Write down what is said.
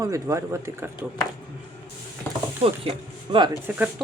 Відварювати картопельку. Поки вариться картопля,